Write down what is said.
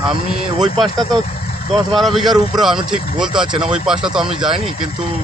আমি ওই পাশটা তো 10-12 বিঘার উপরে, আমি ঠিক বলতে পারছি না, ওই পাশটা তো আমি যাইনি, কিন্তু।